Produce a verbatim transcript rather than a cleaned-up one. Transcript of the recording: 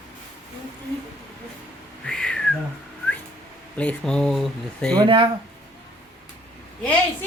Please move this side. Sonia. ஏய்.